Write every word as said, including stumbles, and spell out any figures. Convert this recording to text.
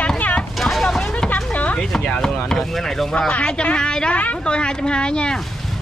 Chấm nha, bỏ vô miếng nước chấm nữa. Ký sườn già luôn rồi anh ơi. Chung cái này luôn phải không? Hai trăm hai mươi đó, của tôi hai trăm hai mươi nha.